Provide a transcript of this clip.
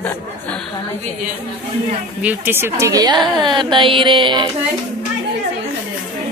Beauty सिउटि गैया, direct.